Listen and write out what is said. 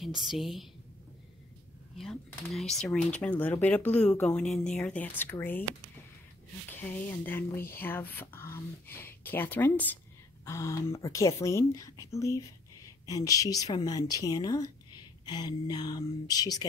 Can see. Yep, nice arrangement. A little bit of blue going in there. That's great. Okay, and then we have Catherine's, or Kathleen, I believe, and she's from Montana, and she's got